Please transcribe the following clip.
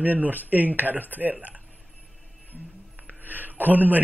Menos encarcela con.